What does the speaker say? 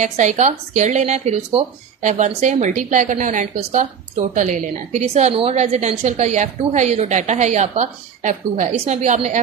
XI का square लेना है, फिर उसको F1 से मल्टीप्लाई करना है और एंड पे उसका टोटल ले लेना है। फिर इस नॉन रेजिडेंशियल का ये F2 है, ये जो डाटा है ये आपका F2 है। इसमें भी आपने।